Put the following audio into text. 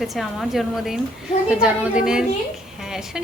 হচ্ছে আমার জন্মদিন। তো জন্মদিনের, হ্যাঁ।